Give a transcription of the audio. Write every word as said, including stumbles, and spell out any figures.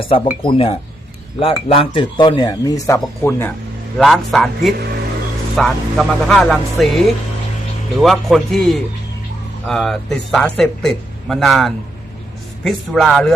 สรรพคุณเนี่ย รางจืดต้นเนี่ยมีสรรพคุณเนี่ยล้างสารพิษ สารกัมมันตภาพรังสี หรือว่าคนที่ ติดสารเสพติดมานาน พิษสุราเรื้อ